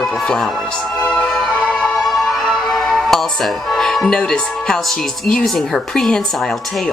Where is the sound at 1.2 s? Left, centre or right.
Centre.